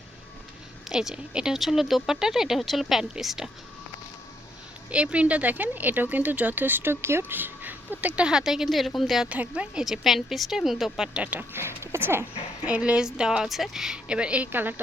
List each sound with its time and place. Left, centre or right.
0.9 s speech: centre
1.5 s a woman's voice: centre
4.9 s a woman's voice: centre
9.3 s speech: centre
9.8 s a woman's voice: centre
11.5 s speech: right
12.6 s speech: centre
14.5 s speech: right